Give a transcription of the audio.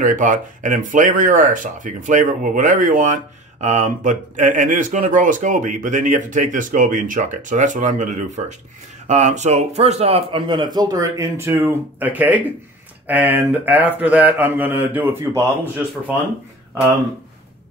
Pot and then flavor your arse off. You can flavor it with whatever you want, and it is going to grow a SCOBY, but then you have to take this SCOBY and chuck it. So that's what I'm going to do first. So first off, I'm going to filter it into a keg, and after that, I'm going to do a few bottles just for fun.